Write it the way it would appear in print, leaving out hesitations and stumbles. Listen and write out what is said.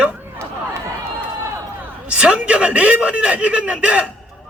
성경을 4번이나 읽었는데.